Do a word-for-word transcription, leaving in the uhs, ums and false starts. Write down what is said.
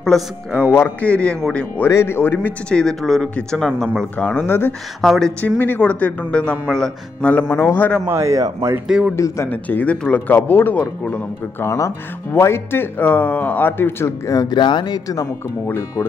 Plus work ഏരിയയും കൂടി ഒരേ ഒരുമിച്ച് ചെയ്തിട്ടുള്ള ഒരു കിച്ചണാണ് നമ്മൾ കാണുന്നത്. അവിടെ ചിമ്മിനി കൊടുത്തിട്ടുണ്ട്. നമ്മൾ നല്ല മനോഹരമായ മൾട്ടിവുഡിൽ തന്നെ ചെയ്തിട്ടുള്ള കബോർഡ് വർക്കുകൾ നമുക്ക് കാണാം. White artificial granite നമുക്ക് മുകളിൽ കൊടു.